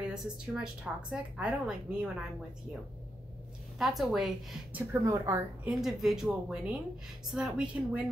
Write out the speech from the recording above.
This is too much toxic. I don't like me when I'm with you. That's a way to promote our individual winning so that we can win.